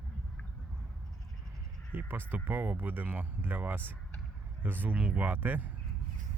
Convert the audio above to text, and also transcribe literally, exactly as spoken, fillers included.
І поступово будемо для вас зумувати.